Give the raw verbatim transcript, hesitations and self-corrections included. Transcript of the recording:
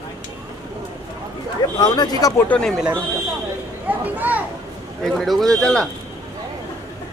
ये भावना जी का फोटो नहीं मिला, रुक जा। एक मिनट, उधर चलना।